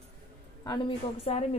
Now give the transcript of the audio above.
And మీకు ఒకసారి.